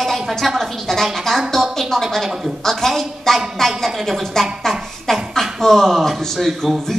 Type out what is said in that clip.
Dai, facciamola finita, dai, la canto e non ne parliamo più, ok? Dai, dai, dai, la mia voce, dai, dai, dai. Ah. Oh, ti sei convinto?